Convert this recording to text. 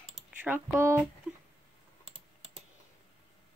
Charcoal.